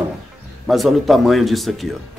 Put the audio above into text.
Mas olha o tamanho disso aqui, ó.